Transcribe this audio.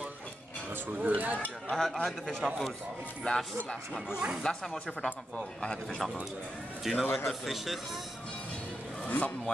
That's really good. Yeah, I had the fish tacos last time I was here. Last time I was here for Doc on Pho, I had the fish tacos. Do you know what the fish is? Something white.